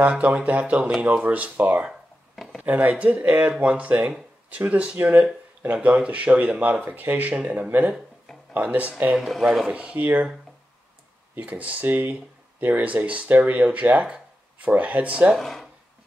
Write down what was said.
Not going to have to lean over as far. And I did add one thing to this unit, and I'm going to show you the modification in a minute. On this end right over here, you can see there is a stereo jack for a headset.